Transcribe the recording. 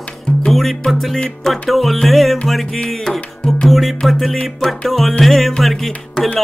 कुड़ी पतली पटोले वर्गी, ओ कुड़ी पतली पटोले वर्गी।